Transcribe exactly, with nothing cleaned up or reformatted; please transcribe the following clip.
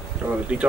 Uh,